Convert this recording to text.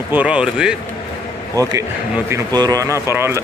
ரூபா வருது. ஓகே, 130 ரூபானா பரவாயில்ல.